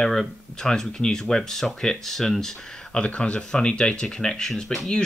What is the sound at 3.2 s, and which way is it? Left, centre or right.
Speech, left.